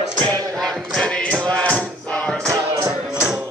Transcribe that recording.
Good and many lands our valor.